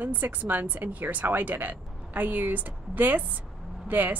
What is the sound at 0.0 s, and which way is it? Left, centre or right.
A woman's voice, right.